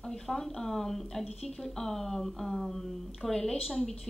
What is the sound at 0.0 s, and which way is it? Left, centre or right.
Speech, centre.